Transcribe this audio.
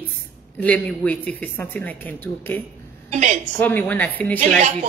Let me wait if it's something I can do, okay? Call me when I finish live video.